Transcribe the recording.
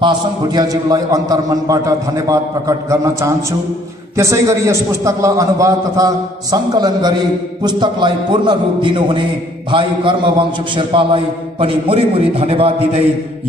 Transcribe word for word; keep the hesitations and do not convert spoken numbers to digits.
पासाङ भुटियाज्यूलाई अन्तर्मनबाट धन्यवाद प्रकट गर्न चाहन्छु। त्यसै गरी यस पुस्तकलाई अनुवाद तथा सङ्कलन गरी पुस्तकलाई पूर्ण रूप दिनुहुने भाइ कर्म वाङचुक शेर्पालाई पनि मुरी मुरी धन्यवाद दिँदै।